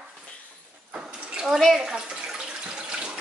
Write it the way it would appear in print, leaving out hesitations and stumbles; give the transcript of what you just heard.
Oh, there it comes.